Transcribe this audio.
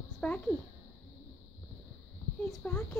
Spracky. Hey, Spracky.